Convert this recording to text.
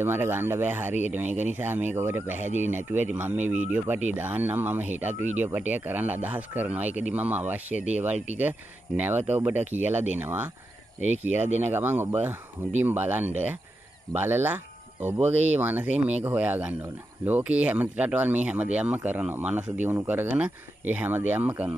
මට ගන්න බෑ හරියට. මේක නිසා මේක ඔබට පැහැදිලි නැතුව ඇති. මම මේ වීඩියෝ පටිය දාන්නම්. මම හෙටත් වීඩියෝ පටියක් කරන්න අදහස් කරනවා. ඒකෙදි මම අවශ්‍ය දේවල් ටික නැවත ඔබට කියලා දෙනවා. ඒ කියලා දෙන ගමන් ඔබ හොඳින් බලන්න. බලලා ඔබගේ මනසෙන් මේක හොයා ගන්න ඕන. ලෝකයේ හැම රටවල් මේ හැම දෙයක්ම කරනවා. මනස දියුණු කරගෙන ඒ හැම දෙයක්ම කරනවා.